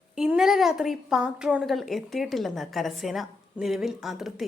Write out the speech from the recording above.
ഇന്നലെ രാത്രി പാക് ഡ്രോണുകൾ എത്തിയിട്ടില്ലെന്ന് കരസേന. നിലവിൽ അതിർത്തി